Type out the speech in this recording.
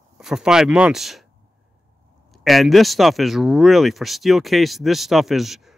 for 5 months. And this stuff is really, for steel case, this stuff is